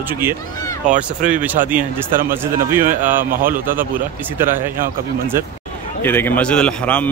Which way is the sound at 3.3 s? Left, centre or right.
Right.